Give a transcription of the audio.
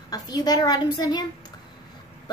A few better items than him.